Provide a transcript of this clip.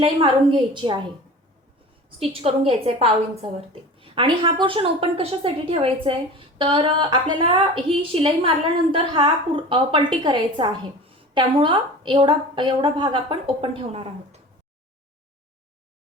शिलाई मारून घ्यायची आहे, स्टिच करून घ्यायचं आहे पाव इंचावरती. आणि हा पोर्शन ओपन कशासाठी ठेवायचा आहे, तर आपल्याला ही शिलाई मारल्यानंतर हा पलटी करायचा आहे, त्यामुळं एवढा एवढा भाग आपण ओपन ठेवणार आहोत.